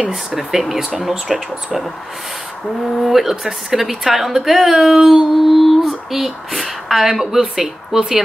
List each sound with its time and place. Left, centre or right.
0.4 s a woman's voice: centre
3.0 s a woman's voice: centre